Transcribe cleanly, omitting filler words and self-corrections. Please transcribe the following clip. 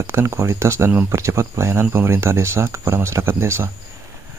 Kualitas dan mempercepat pelayanan pemerintah desa kepada masyarakat desa.